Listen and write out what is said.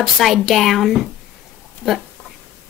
Upside down, but.